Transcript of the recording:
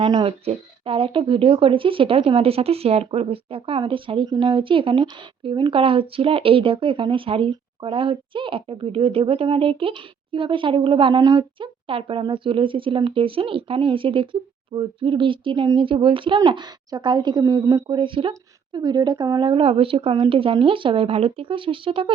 বানানো হচ্ছে, তার একটা ভিডিও করেছি, সেটাও তোমাদের সাথে শেয়ার করবো। দেখো আমাদের শাড়ি কেনা হয়েছে, এখানে পেমেন্ট করা হচ্ছিলো। আর এই দেখো এখানে শাড়ি করা হচ্ছে, একটা ভিডিও দেবো তোমাদেরকে কীভাবে শাড়িগুলো বানানো হচ্ছে। তারপর আমরা চলে এসেছিলাম স্টেশন। এখানে এসে দেখি প্রচুর বৃষ্টি নামিয়েছে, বলছিলাম না সকাল থেকে মেঘ মেঘ করেছিল। তো ভিডিওটা কেমন লাগলো অবশ্যই কমেন্টে জানিয়ে সবাই ভালো থেকো, সুস্থ থাকো।